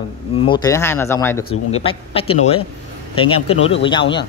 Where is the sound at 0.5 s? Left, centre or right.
Centre.